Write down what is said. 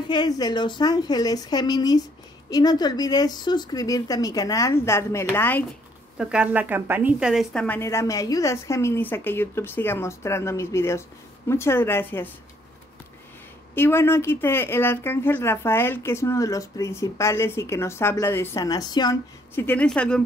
De los Ángeles, Géminis, y no te olvides suscribirte a mi canal, darme like, tocar la campanita. De esta manera me ayudas, Géminis, a que YouTube siga mostrando mis videos. Muchas gracias. Y bueno, aquí el Arcángel Rafael, que es uno de los principales y que nos habla de sanación. Si tienes algún